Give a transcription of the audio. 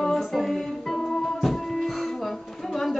Запомни. Ну ладно.